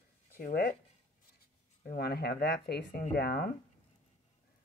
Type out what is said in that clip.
to it. We want to have that facing down.